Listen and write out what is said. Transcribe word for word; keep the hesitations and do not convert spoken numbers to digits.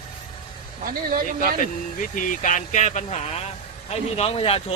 มานี่เลย นี่ก็เป็นวิธีการแก้ปัญหาให้พี่น้องประชาชน